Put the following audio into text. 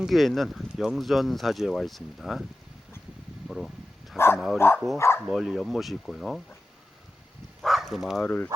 풍기에 있는 영전사지에 와 있습니다. 바로 작은 마을이 있고 멀리 연못이 있고요. 그 마을을